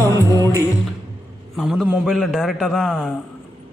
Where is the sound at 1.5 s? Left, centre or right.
Centre.